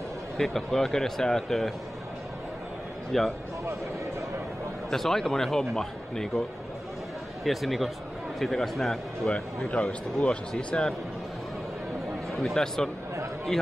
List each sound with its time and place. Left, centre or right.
0.4 s a man's voice: centre
3.1 s speech: centre
4.9 s a man's voice: centre
7.4 s speech: centre
9.3 s a man's voice: centre
12.4 s a man's voice: centre